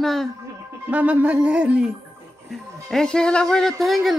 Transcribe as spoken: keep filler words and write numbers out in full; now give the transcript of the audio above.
Mamá Maleni. Ese es el abuelo Tengel.